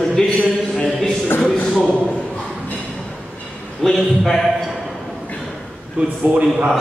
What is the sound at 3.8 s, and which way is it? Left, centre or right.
Speech, centre.